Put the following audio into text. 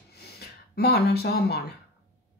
Mä annan saman.